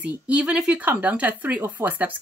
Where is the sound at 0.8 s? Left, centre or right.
Right.